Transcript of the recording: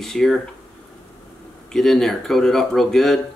Here. Get in there, coat it up real good.